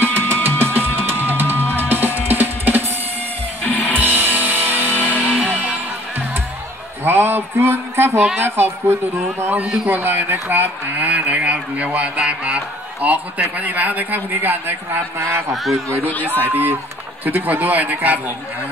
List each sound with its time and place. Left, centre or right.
0.0 s music: right
3.6 s music: left
3.9 s music: right
5.1 s music: left
5.4 s music: right
7.1 s a sound: right
8.4 s speech: right
9.8 s speech: right
15.1 s speech: right
15.5 s a man's voice: centre
16.4 s speech: right